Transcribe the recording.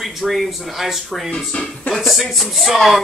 Dreams and ice creams. Let's sing some songs.